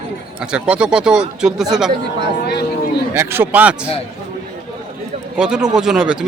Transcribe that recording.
আচ্ছা, কত কত চলতেছে দাম? 105। কতটুকু ওজন হবে তুমি?